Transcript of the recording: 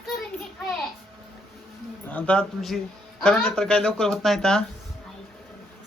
करंजी खाय. आता तुमची करंजी तर काय लवकर होत नाही का?